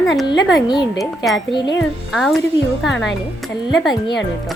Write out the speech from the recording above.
നല്ല ഭംഗിയുണ്ട്. രാത്രിയിലെ ആ ഒരു വ്യൂ കാണാൻ നല്ല ഭംഗിയാണ് കേട്ടോ.